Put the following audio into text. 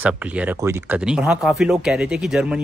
सब क्लियर है, कोई दिक्कत नहीं। और हाँ, काफी लोग कह रहे थे कि जर्मनी।